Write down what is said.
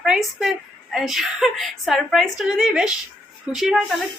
সারপ্রাইজটা যদি বেশ খুশির হয় তাহলে।